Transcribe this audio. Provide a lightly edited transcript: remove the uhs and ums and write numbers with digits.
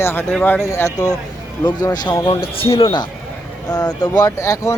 হাটের বারে এত লোকজনের সমাগমটা ছিল না। তো বাট এখন।